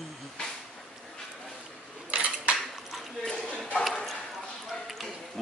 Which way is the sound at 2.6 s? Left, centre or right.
Centre.